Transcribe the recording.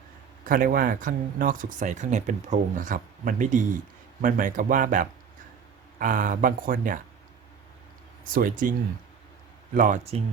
เขาเรียกว่าข้างนอกสุกใสข้างในเป็นโพรงอะครับ มันไม่ดี มันหมายกับว่าแบบ บางคนเนี่ย สวยจริง หล่อจริง